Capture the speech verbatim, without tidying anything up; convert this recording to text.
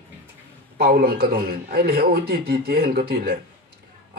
Pau lam ka dongin ai le o ti ti ti hen ko ti le.